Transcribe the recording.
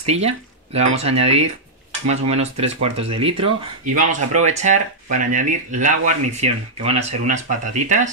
Pastilla. Le vamos a añadir más o menos 3/4 de litro y vamos a aprovechar para añadir la guarnición, que van a ser unas patatitas.